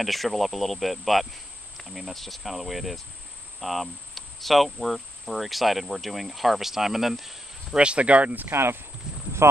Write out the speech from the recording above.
To shrivel up a little bit, but I mean, that's just kind of the way it is. So we're excited. We're doing harvest time, and then the rest of the garden's kind of falling.